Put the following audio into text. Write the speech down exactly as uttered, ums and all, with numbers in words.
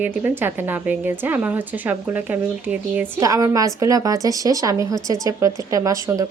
দিবেন যাতে না ভেঙে যায়। আমার হচ্ছে সবগুলোকে আমি উল্টিয়ে দিয়েছি। তো আমার মাছগুলো ভাজা শেষ। আমি হচ্ছে যে প্রত্যেকটা মাছ সুন্দর।